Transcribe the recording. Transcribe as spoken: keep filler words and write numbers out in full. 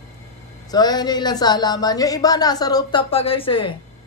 So ayan yung ilan sa halaman. Yung iba nasa rooftop pa guys eh.